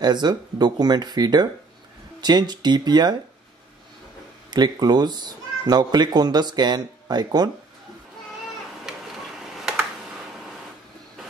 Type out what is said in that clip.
As a document feeder. Change DPI, click close. Now click on the scan icon.